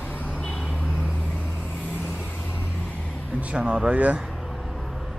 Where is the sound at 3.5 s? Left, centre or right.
Right.